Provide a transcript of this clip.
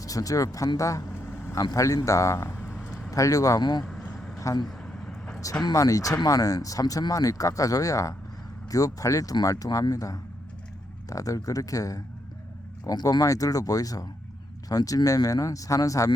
촌집을 판다? 안 팔린다. 팔려고 하면 한 1,000만 원, 2천만 원, 3천만 원 깎아줘야 겨우 팔릴 듯 말뚱합니다. 다들 그렇게 꼼꼼하게 둘러보이소. 촌집 매매는 사는 사람.